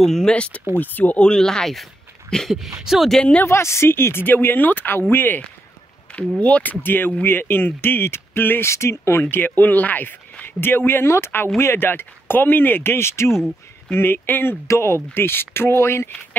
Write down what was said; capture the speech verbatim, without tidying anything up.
Mess with your own life. So they never see it. They were not aware what they were indeed placing on their own life. They were not aware that coming against you may end up destroying.